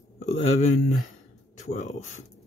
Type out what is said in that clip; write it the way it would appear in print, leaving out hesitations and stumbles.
11, 12.